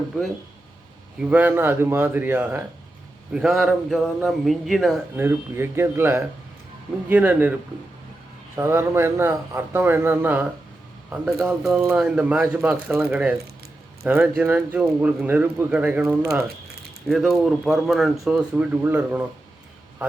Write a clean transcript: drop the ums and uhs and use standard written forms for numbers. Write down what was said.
நெருப்பு இவன் அது மாதிரியாக விகாரம் சொன்னா மிஞ்சின நெருப்பு, யஜ்ஞத்தில் மிஞ்சின நெருப்பு. சாதாரணமாக என்ன அர்த்தம் என்னன்னா, அந்த காலத்துலலாம் இந்த மேட்ச் பாக்ஸ் எல்லாம் கிடையாது. நினச்சி நினச்சி உங்களுக்கு நெருப்பு கிடைக்கணுன்னா ஏதோ ஒரு பர்மனன்ட் சோர்ஸ் வீட்டுக்குள்ளே இருக்கணும்.